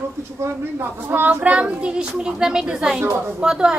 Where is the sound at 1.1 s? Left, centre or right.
Right.